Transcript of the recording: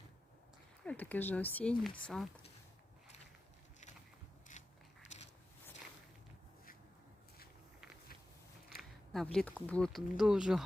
І такий вже осінній сад. Да, влітку було тут дуже